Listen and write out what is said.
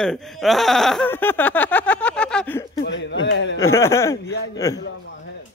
Por si no le celebramos 15 años, no lo vamos a hacer.